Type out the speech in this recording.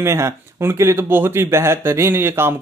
में हैं उनके लिए तो बहुत ही बेहतरीन ये काम।